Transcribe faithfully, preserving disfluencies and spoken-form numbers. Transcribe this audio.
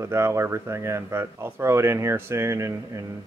to dial everything in, but I'll throw it in here soon and, and